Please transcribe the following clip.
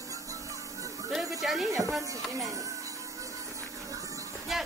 Luego allinlla falso imayna. Ya.